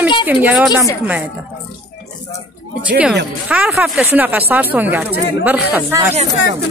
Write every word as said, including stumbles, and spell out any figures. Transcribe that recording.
Hech kimga yordam qilmaydi. Hech kim. Har hafta shunaqa sarsongarchilik, bir xil narsa.